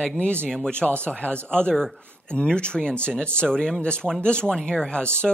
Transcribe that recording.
Magnesium, which also has other nutrients in it, sodium. This one here has sodium.